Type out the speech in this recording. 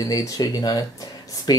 Need to, you know, speed.